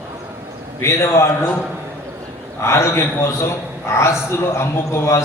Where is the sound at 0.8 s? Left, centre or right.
Left.